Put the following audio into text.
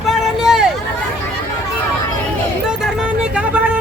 కాపాడండి, హిందూ ధర్మాన్ని కాపాడండి.